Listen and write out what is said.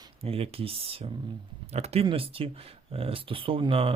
якісь активності стосовно.